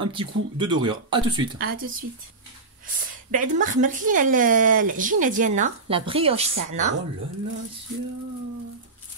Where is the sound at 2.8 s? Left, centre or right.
Right.